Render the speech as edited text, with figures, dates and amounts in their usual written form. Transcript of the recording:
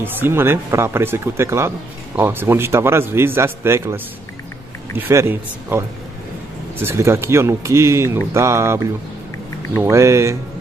Em cima, né, pra aparecer aqui o teclado. Ó, vocês vão digitar várias vezes as teclas diferentes, ó. Vocês clicam aqui, ó, no Q, no W, no E.